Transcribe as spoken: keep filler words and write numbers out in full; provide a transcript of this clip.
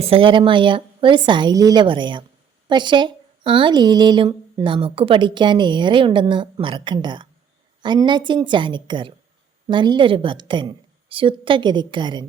രസകരമായ ഒരു സായിലീല പറയാം. പക്ഷേ ആ ലീലയിലും നമുക്ക് പഠിക്കാൻ ഏറെയുണ്ടെന്ന് മറക്കണ്ട. അന്നാച്ചൻ ചാനിക്കർ നല്ലൊരു ഭക്തൻ, ശുദ്ധഗതിക്കാരൻ.